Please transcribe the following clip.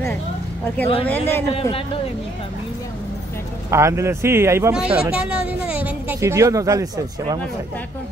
Porque lo venden. Estoy hablando de mi familia, un muchacho. Ándele, sí, ahí vamos a la No, yo te noche. hablo de uno de vende Si Dios nos da licencia, vamos allá.